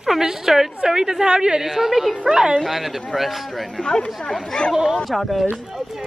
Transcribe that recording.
From his church, so he doesn't have any, so we're making friends. I'm kind of depressed right now. Chacos.